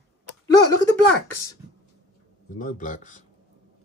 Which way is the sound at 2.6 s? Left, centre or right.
Left.